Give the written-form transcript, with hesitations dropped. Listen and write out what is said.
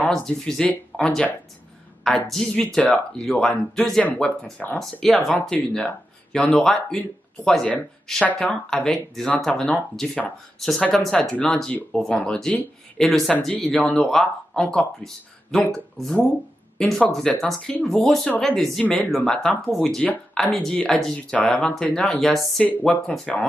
Diffusée en direct. À 18h, il y aura une deuxième webconférence et à 21h, il y en aura une troisième, chacun avec des intervenants différents. Ce sera comme ça du lundi au vendredi et le samedi, il y en aura encore plus. Donc, vous, une fois que vous êtes inscrit, vous recevrez des emails le matin pour vous dire à midi, à 18h et à 21h, il y a ces webconférences.